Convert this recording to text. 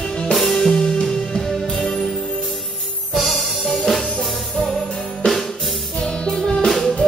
孤单的社区，加减无。